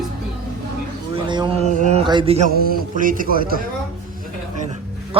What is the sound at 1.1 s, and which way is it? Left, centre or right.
Speech, centre.